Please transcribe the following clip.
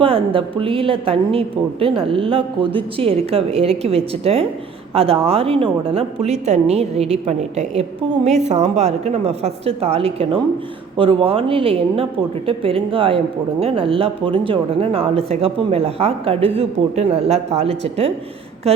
அந்த புளியில் தண்ணி போட்டு நல்லா கொதித்து இறக்கி வச்சுட்டேன். அது ஆறின உடனே புளி தண்ணி ரெடி பண்ணிட்டேன். எப்போவுமே சாம்பாருக்கு நம்ம ஃபஸ்ட்டு தாளிக்கணும். ஒரு வாணலியில் எண்ணெய் போட்டுட்டு பெருங்காயம் போடுங்க. நல்லா பொரிஞ்ச உடனே 4 சிகப்பு மிளகாய், கடுகு போட்டு நல்லா தாளிச்சிட்டு.